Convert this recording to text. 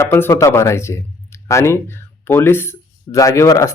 आपण स्वतः भरायचे आणि पोलीस जागेवर.